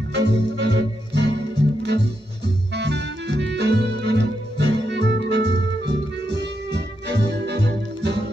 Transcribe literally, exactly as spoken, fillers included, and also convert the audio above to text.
(no speech)